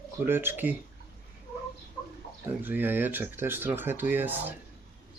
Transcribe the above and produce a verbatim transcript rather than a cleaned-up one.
Kureczki. Także jajeczek też trochę tu jest.